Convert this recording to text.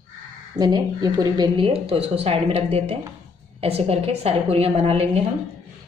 मैंने ये पूरी बेल ली है, तो इसको साइड में रख देते हैं। ऐसे करके सारी पूरियाँ बना लेंगे हम।